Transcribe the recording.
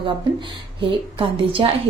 आपण हे कांदे जे आहेत.